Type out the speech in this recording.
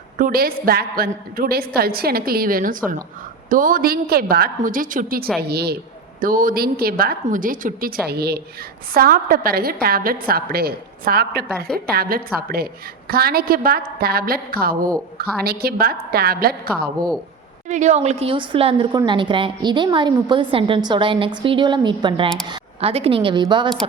2 days back 2 days கழிச்சு எனக்கு leave வேணும்னு சொல்லணும். दो दिन के बाद मुझे छुट्टी चाहिए. दो दिन के बाद मुझे छुट्टी चाहिए. சாப்பிட்ட பிறகு டேப்லெட் சாப்பிடு. சாப்பிட்ட பிறகு டேப்லெட் சாப்பிடு. खाने के बाद टैबलेट खाओ. खाने के बाद टैबलेट खाओ. வீடியோ உங்களுக்கு யூஸ்ஃபுல்லாக இருந்திருக்கும்னு நினைக்கிறேன். இதே மாதிரி 30 சென்டென்ஸோட நெக்ஸ்ட் வீடியோவில் மீட் பண்ணுறேன். அதுக்கு நீங்கள் விபாவை.